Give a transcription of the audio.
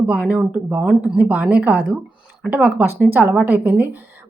బాగానే ఉంటుంది, బాగుంటుంది, బాగానే కాదు అంటే మాకు ఫస్ట్ నుంచి అలవాటు అయిపోయింది.